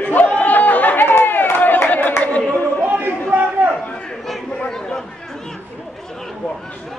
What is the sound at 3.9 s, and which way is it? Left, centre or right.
Chatter, centre.